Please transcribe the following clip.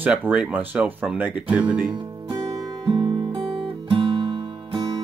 Separate myself from negativity.